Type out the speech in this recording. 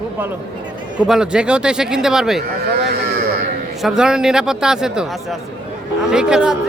খুব ভালো। খুব ভালো, যে কেউ তো এসে কিনতে পারবে, সব ধরনের নিরাপত্তা আছে তো? আছে আছে। ঠিক আছে।